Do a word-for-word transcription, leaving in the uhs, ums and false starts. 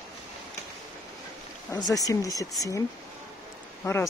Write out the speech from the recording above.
За семьдесят семь. Раз.